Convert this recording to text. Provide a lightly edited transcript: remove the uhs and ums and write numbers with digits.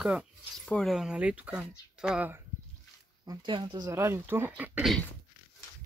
Тук спойлера, нали, тук това антената за радиото.